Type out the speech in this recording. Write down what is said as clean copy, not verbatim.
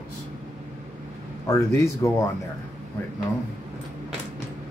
Or do these go on there? Wait, no.